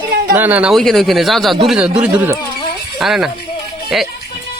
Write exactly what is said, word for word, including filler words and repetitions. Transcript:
না না না, ওইখানে ওইখানে যাও যাও, দূরে যাও, দূরে দূরে যাও। আরে না, এ।